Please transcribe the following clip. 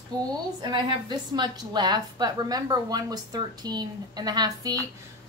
Spools, and I have this much left, but remember one was 13 and a half feet.